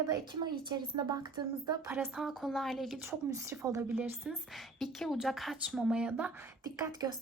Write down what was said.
Ya da Ekim ayı içerisinde baktığımızda parasal konularla ilgili çok müsrif olabilirsiniz. İki uca kaçmamaya da dikkat göster.